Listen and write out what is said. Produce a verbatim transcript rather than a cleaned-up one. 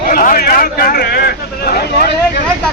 ಹೇಳೋದ್ ಕೇಳ್ರಿ.